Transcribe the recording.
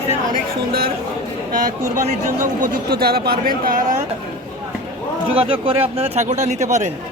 অনেক সুন্দর, কুরবানির জন্য উপযুক্ত। যারা পারবেন তারা যোগাযোগ করে আপনারা ছাগলটা নিতে পারেন।